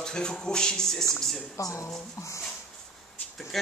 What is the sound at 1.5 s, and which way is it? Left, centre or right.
Speech, left.